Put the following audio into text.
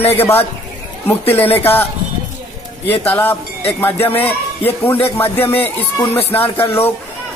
के बाद मुक्ति लेने का ये तालाब एक माध्यम है, ये कुंड एक माध्यम है। इस कुंड में स्नान कर लोग।